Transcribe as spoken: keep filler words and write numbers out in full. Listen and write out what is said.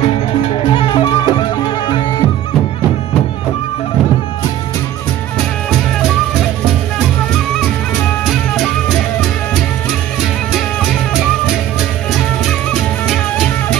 (no speech)